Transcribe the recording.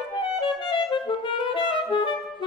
(no speech)